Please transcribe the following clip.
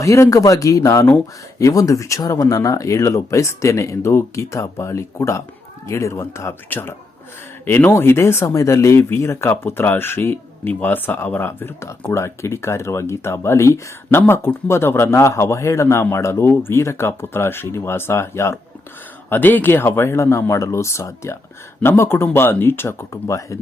ಬಹಿರಂಗವಾಗಿ ನಾನು ಈ ಒಂದು ವಿಚಾರವನ್ನ ಹೇಳಲು ಬಯಸುತ್ತೇನೆ ಎಂದು ಗೀತಾ ಬಾಲಿ ಕೂಡ ಹೇಳಿರುವಂತಹ ವಿಚಾರ. ಏನೋ ಇದೇ ಸಮಯದಲ್ಲಿ ವೀರಕ ಪುತ್ರ ಶ್ರೀನಿವಾಸ ಅವರ ವಿರುದ್ಧ ಕೂಡ ಕಿಡಿಕಾರಿರುವ ಗೀತಾ ಬಾಲಿ, ನಮ್ಮ ಕುಟುಂಬದವರನ್ನ ಅವಹೇಳನ ಮಾಡಲು ವೀರಕ ಪುತ್ರ ಶ್ರೀನಿವಾಸ ಯಾರು? ಅದೇಗೆ ಅವಹೇಳನ ಮಾಡಲು ಸಾಧ್ಯ? ನಮ್ಮ ಕುಟುಂಬ ನೀಚ ಕುಟುಂಬ.